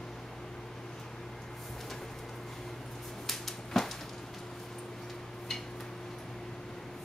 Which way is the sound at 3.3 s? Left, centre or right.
Centre.